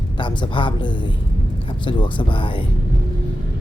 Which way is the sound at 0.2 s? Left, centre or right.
Left.